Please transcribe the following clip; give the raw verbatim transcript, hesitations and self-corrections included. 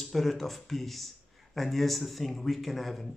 Spirit of peace. And here's the thing, we can have an